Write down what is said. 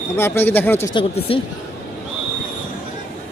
আমরা আপনাকে দেখানোর চেষ্টা করতেছি।